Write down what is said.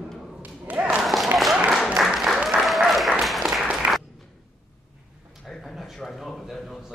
Yeah. I'm not sure I know it, but that sounds